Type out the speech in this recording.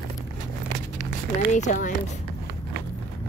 Many times.